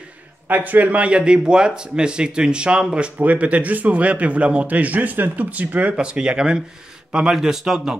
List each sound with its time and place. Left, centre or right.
0.5 s speech: right; by 3.1 s centre
3.2 s a man's voice: right
6.0 s a man's voice: centre